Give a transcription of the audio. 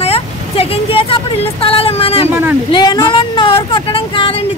Checking చేసి అప్పుడు ఇల్లు స్థలాలు ఇమ్మనండి. లేని వాళ్ళని నోరు కొట్టడం కాదండి.